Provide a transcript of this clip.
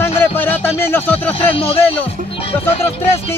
Sangre para también los otros tres modelos, los otros tres que